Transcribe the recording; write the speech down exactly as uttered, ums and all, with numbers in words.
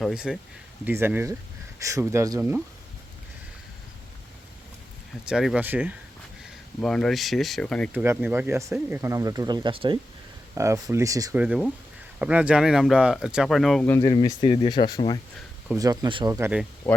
হয়েছে ডিজাইনের সুবিধার জন্য। চারিপাশে বাউন্ডারি শেষ, ওখানে একটু গাঁথনি বাকি আছে। এখন আমরা টোটাল কাজটাই ফুললি শেষ করে দেব। আপনারা জানেন আমরা চাঁপাইনবাবগঞ্জের মিস্ত্রি দিয়ে সবসময় খুব যত্ন সহকারে।